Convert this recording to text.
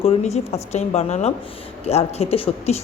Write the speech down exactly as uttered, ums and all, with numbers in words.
করে নিয়েছি, first time বানালাম আর খেতে সত্যি।